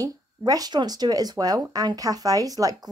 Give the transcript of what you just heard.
Restaurants do it as well, and cafes like